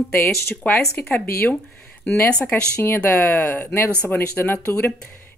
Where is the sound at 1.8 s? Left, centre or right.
Centre.